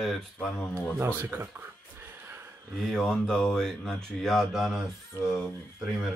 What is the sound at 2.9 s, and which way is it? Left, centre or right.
Speech, centre.